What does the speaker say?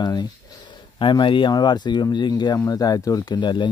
അതേമാതിരി നമ്മൾ വാട്സപ്പ് ഗ്രൂപ്പിൽ ലിങ്ക് നമ്മൾ താഴത്ത് കൊടുക്കുന്നുണ്ട്. അല്ലെങ്കിൽ.